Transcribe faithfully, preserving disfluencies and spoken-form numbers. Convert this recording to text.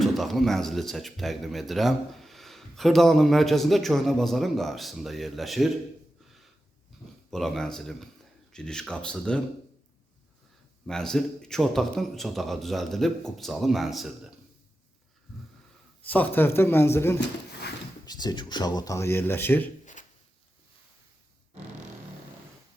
Otaqlı mənzili çəkib təqdim edirəm. Xırdalanın mərkəzində köhnə bazarın qarşısında yerləşir. Bura mənzilin giriş qapısıdır. Mənzil iki otaqdan üç otağa düzəldilib, kupçalı mənzildir. Sağ tərəfdə mənzilin kiçik uşaq otağı yerləşir.